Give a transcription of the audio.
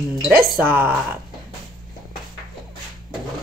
Dress up.